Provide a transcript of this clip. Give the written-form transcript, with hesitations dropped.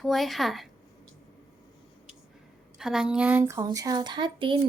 ถ้วยค่ะ พลังงานของชาวธาตุดิน